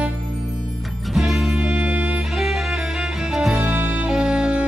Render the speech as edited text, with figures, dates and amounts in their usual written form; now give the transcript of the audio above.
(no speech)